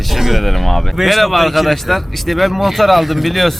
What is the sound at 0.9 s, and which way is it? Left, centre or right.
Speech, centre.